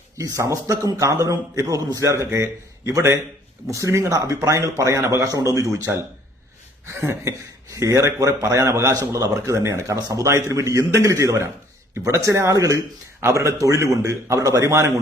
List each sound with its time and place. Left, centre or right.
0.2 s a man's voice: right